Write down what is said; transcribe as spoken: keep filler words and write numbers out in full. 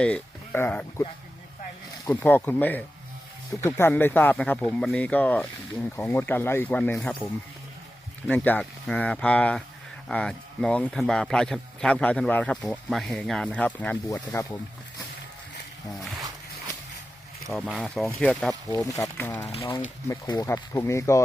อ่าคุณ คุณพ่อคุณแม่ ทุกทุกๆท่านได้ทราบนะครับ ผมวันนี้ก็ของงดการไลฟ์อีกวันหนึ่งครับ ผม เนื่องจากอ่าพาอ่าน้องธันวาพลายช้างพลายธันวานะครับผมมาแห่งานนะครับ งานบวชนะครับ ผม อ่า ก็มาสองเชือกครับ ผมกับมาน้องแมคโครครับพรุ่งนี้ก็